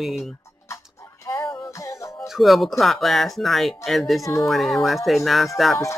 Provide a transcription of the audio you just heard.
12 o'clock last night and this morning. And when I say nonstop, it's